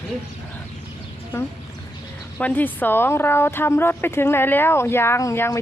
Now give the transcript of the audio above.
วันที่ 2 เราทำรถไปถึงไหนแล้ว ยังไม่